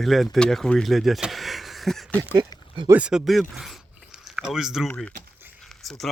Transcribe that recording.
Гляньте, як виглядять. Ось один, а ось другий. С утра.